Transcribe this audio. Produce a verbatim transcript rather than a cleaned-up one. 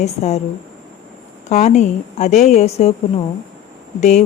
అమ్మేశారు. కానీ అదే యోసేపును దేవుడు.